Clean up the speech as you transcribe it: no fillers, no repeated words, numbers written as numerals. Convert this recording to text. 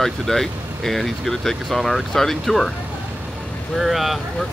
Today, and he's going to take us on our exciting tour. We're